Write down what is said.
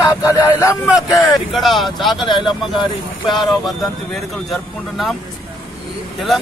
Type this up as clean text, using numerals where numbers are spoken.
చాకలి ఐలమ్మకే. ఇక్కడ చాకలి ఐలమ్మ గారి 36వ వర్ధంతి వేడుకలు జరుపుకుంటున్నాం.